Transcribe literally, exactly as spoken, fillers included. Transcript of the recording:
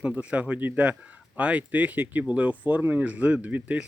До цього дійде, а й тих, які були оформлені з дві тисячі.